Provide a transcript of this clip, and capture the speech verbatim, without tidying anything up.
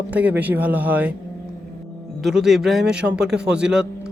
থেকে বেশি ভালো হয়। দুরুদ ইব্রাহিমের সম্পর্কে ফজিলত।